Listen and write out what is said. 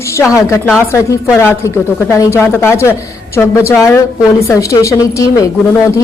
શાહ ઘટનાસ્થળેથી ફરાર થઈ ગયો હતો. ઘટનાની જાણ થતાં જ ચોકબજાર પોલીસ સ્ટેશનની ટીમે ગુનો નોંધી.